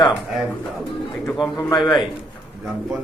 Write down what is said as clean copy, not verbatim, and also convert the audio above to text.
একদম। একটু কম টম নাই ভাই? যান।